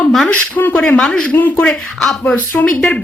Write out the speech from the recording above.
মানুষ খুন করে, মানুষ গুম করে, শ্রমিকদের।